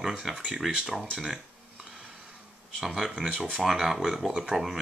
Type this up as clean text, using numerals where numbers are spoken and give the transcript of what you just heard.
Do anything, I have to keep restarting it. So I'm hoping this will find out what the problem